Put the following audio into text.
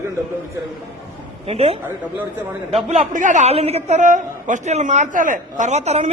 ఏంటి డబ్బులు అప్పుడు కాదు, వాళ్ళు ఎందుకు ఇస్తారు? ఫస్ట్ వీళ్ళు మార్చాలి, తర్వాత.